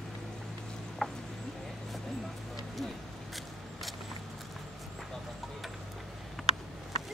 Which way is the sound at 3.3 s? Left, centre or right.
Centre.